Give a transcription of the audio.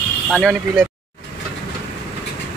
पानी वानी पी ले।